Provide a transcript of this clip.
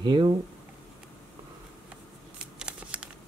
Hiếu.